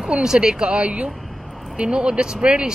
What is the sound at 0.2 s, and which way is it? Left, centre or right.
Speech, right.